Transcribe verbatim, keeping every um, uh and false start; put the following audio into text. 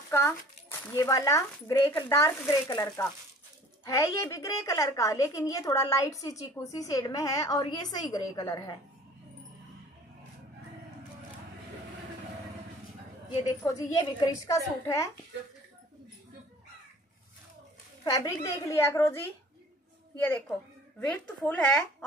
का ये वाला grey, dark grey colour का है, ये भी ग्रे कलर का, लेकिन ये थोड़ा लाइट सी चीकू सी शेड में है और ये सही ग्रे कलर है। ये देखो जी, ये भी क्रिश का सूट है। फैब्रिक देख लिया करो जी, ये देखो विड्थ फुल है।